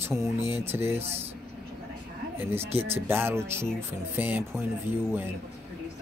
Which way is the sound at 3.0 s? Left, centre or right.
Centre.